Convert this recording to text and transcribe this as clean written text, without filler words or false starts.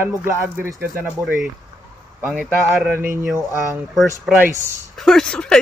Mo laag diri sa Kanchanaburi, pangitaan ra ninyo ang first prize. First prize.